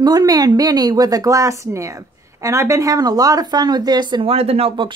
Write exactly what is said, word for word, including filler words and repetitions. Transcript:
Moonman Mini with a glass nib. And I've been having a lot of fun with this in one of the notebooks.